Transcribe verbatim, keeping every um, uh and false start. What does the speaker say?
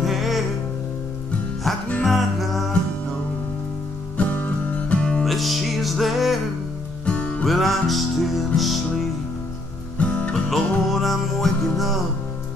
Hair, I cannot not know that she is there. Well, I'm still asleep, but Lord, I'm waking up.